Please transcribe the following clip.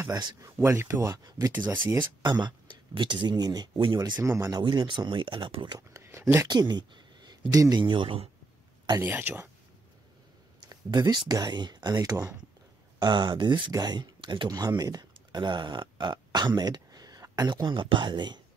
Others walipewa viti za CS ama viti zingine wenye walisimama na William Samoei Arap Ruto, lakini Ndindi Nyoro aliachwa. This guy anaitwa Mohamed Ahmed anakuanga pale.